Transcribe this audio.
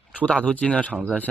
出大头巾的厂子。